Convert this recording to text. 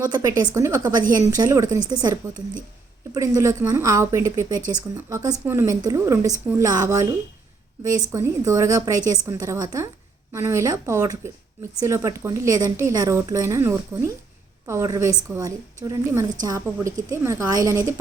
మూత పెట్టేసుకొని ఒక 15 నిమిషాలు ఉడకనిస్తే సరిపోతుంది. ఇప్పుడు ఇందులోకి మనం ఆవపిండి ప్రిపేర్ చేసుకుందాం. ఒక స్పూన్ మెంతులు, 2 స్పూన్ల ఆవాలు వేసుకొని దూరగా ఫ్రై చేసుకున్న తర్వాత మనం ఇలా పౌడర్ మిక్సీలో పట్టుకోండి, లేదంటే ఇలా రోట్లో అయినా నూరుకొని పౌడర్ వేసుకోవాలి. చూడండి, మనకి చేప ఉడికితే మనకు ఆయిల్ అనేది.